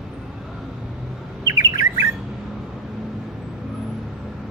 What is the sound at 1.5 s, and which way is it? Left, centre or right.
Bird, right.